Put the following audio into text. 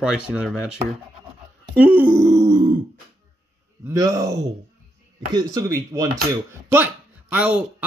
Probably see another match here. Ooh! No! It's still gonna be 1-2. But I'll